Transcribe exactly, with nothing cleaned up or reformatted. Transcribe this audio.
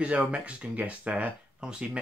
Because there were Mexican guests there, obviously.